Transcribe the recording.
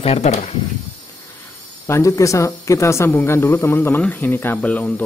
Inverter. Lanjut kita sambungkan dulu teman-teman. Ini kabel untuk